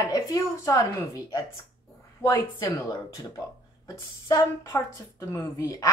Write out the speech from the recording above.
And if you saw the movie, it's quite similar to the book. But some parts of the movie